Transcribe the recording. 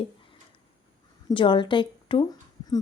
জলটা একটু।